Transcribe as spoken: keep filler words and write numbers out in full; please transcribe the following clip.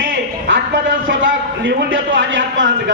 मी आत्मदहन स्वतः लिहून देतो आणि आत्महत्या.